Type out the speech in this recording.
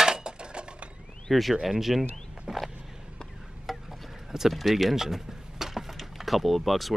Here's your engine. That's a big engine. A couple of bucks worth.